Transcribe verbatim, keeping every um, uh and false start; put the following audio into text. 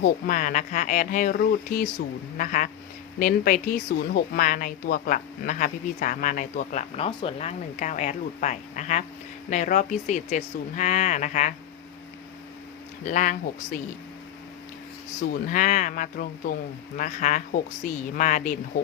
หก มานะคะ แอดให้รูดที่ ศูนย์ นะคะ เน้นไปที่ ศูนย์ หก มาในตัวกลับนะคะ พี่ๆจ๋ามาในตัวกลับเนาะส่วนล่าง หนึ่งเก้า แอดหลุดไปนะคะ ในรอบพิเศษ เจ็ดศูนย์ห้า นะคะ ล่าง หกสี่ ศูนย์ห้า มาตรงๆนะคะ หกสี่ มาเด่น หก